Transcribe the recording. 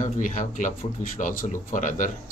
We have clubfoot, we should also look for other